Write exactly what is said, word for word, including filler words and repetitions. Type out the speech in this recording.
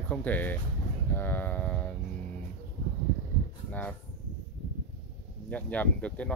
Không thể uh, là nhận nhầm được cái loại.